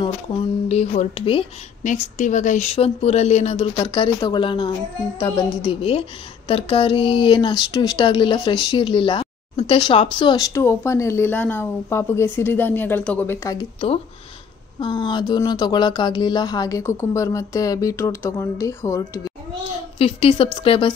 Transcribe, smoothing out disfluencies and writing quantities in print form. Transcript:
ನೋಡ್ಕೊಂಡು ಹೊರಟ್ವಿ. ನೆಕ್ಸ್ಟ್ ಇವಾಗ ಯಶವಂತಪುರಲ್ಲಿ ಏನಾದರೂ ತರಕಾರಿ ತೊಗೊಳ್ಳೋಣ ಅಂತ ಬಂದಿದ್ದೀವಿ. ತರಕಾರಿ ಏನು ಅಷ್ಟು ಇಷ್ಟ ಆಗಲಿಲ್ಲ, ಫ್ರೆಶ್ ಇರಲಿಲ್ಲ ಮತ್ತು ಶಾಪ್ಸು ಅಷ್ಟು ಓಪನ್ ಇರಲಿಲ್ಲ. ನಾವು ಪಾಪುಗೆ ಸಿರಿಧಾನ್ಯಗಳು ತೊಗೋಬೇಕಾಗಿತ್ತು, ಅದನ್ನು ತೊಗೊಳಕ್ಕಾಗಲಿಲ್ಲ. ಹಾಗೆ ಕುಕುಂಬರ್ ಮತ್ತು ಬೀಟ್ರೂಟ್ ತೊಗೊಂಡು ಹೊರಟ್ವಿ. 50 ಸಬ್ಸ್ಕ್ರೈಬರ್ಸ್.